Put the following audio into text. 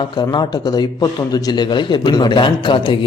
ಕರ್ನಾಟಕದ 21 ಜಿಲ್ಲೆಗಳಿಗೆ ನಿಮ್ಮ ಬ್ಯಾಂಕ್ ಖಾತೆಗೆ.